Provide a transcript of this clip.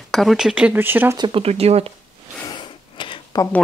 Короче, в следующий раз я буду делать побольше.